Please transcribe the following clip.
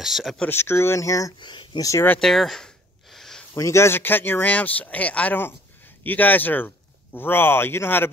I put a screw in here. You can see right there. When you guys are cutting your ramps, hey, you guys are raw. You know how to